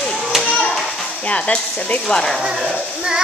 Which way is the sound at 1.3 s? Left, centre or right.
Left.